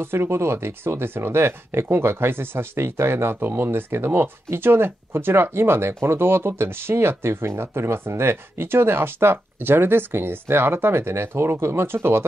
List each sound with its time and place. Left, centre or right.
0.0 s speech: right